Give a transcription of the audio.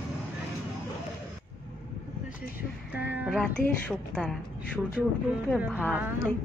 রাতে শুকতারা, সূর্য উঠবে উঠবে ভাব।